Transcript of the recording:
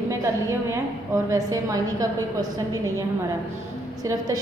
में कर लिए हुए हैं और वैसे मायने का कोई क्वेश्चन भी नहीं है हमारा, सिर्फ।